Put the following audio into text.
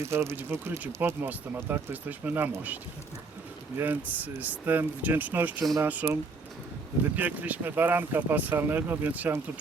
To robić w ukryciu pod mostem, a tak to jesteśmy na moście. Więc z tą wdzięcznością naszą wypiekliśmy baranka paschalnego, więc chciałem tu